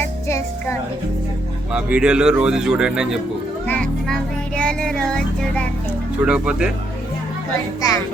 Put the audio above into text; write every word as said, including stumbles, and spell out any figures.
చేసుకోండి. మా వీడియోలు రోజు చూడండి అని చెప్పు. నా- మా వీడియోలు రోజు చూడండి. చూడకపోతే? కొడతా.